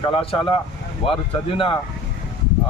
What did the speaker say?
కళాశాల వారు చదివిన.